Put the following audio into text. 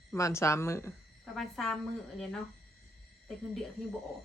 ประมาณ 3 มื้อ ประมาณ 3 มื้อเนี่ยเนาะ แต่เงินเดือนยังบ่ออก